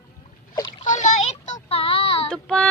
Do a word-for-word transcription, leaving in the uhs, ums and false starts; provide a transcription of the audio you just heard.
Hala, ito pa. Ito pa.